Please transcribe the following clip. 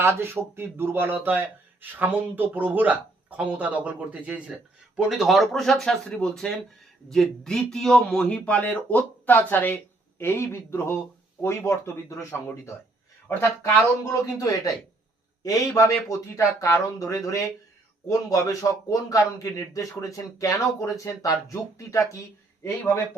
রাজশক্তির দুর্বলতায় সামন্ত প্রভুরা ক্ষমতা দখল করতে চেয়েছিলেন। পণ্ডিত হরপ্রসাদ শাস্ত্রী বলছেন যে দ্বিতীয় মহিপালের অত্যাচারে এই বিদ্রোহ, কৈবর্ত বিদ্রোহ সংগঠিত হয়। অর্থাৎ কারণগুলো কিন্তু এটাই। এইভাবে প্রতিটা কারণ ধরে ধরে কোন গবেষক কোন কারণকে নির্দেশ করেছেন, কেন করেছেন, তার যুক্তিটা কি, এইভাবে।